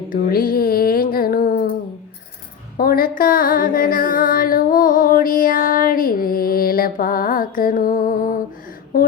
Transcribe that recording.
துளி ஏங்கணும். உனக்காக நாளும் ஓடி ஆடி வேலை பார்க்கணும்.